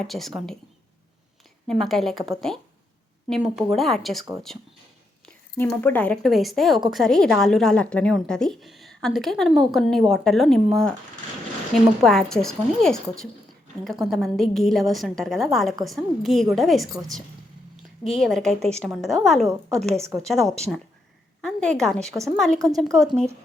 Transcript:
Add చేసుకోండి. నిమ్మకాయ లేకపోతే నిమ్ముప్పు కూడా యాడ్ చేసుకోవచ్చు. నిమ్మప్పు డైరెక్ట్ వేస్తే ఒక్కొక్కసారి రాళ్ళు రాళ్ళు అట్లనే ఉంటుంది. అందుకే మనము కొన్ని వాటర్లో నిమ్మప్పు యాడ్ చేసుకొని వేసుకోవచ్చు. ఇంకా కొంతమంది గీ లవర్స్ ఉంటారు కదా, వాళ్ళ కోసం గీ కూడా వేసుకోవచ్చు. గీ ఎవరికైతే ఇష్టం ఉండదో వాళ్ళు వదిలేసుకోవచ్చు, అది ఆప్షనల్. అంతే. గార్నిష్ కోసం మళ్ళీ కొంచెం కొత్తిమీర.